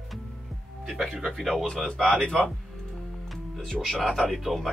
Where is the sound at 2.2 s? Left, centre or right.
Left.